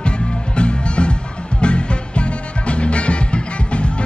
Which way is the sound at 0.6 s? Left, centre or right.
Left.